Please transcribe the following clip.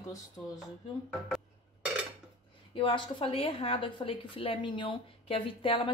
Gostoso, viu? Eu acho que eu falei errado, eu falei que o filé mignon, que é a vitela, mas